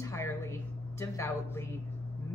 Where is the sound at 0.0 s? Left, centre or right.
Centre.